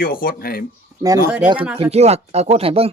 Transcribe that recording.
QR code ให้ แม่น เนาะ เดี๋ยวขึ้น QR code ให้เบิ่ง